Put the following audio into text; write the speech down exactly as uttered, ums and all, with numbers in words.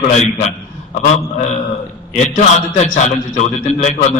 ആയിരിക്കാം. അപ്പം ഏഹ്, ഏറ്റവും ആദ്യത്തെ ചലഞ്ച്, ചോദ്യത്തിലേക്ക് വന്നു.